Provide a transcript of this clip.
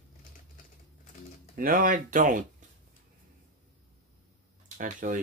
No, I don't. Actually.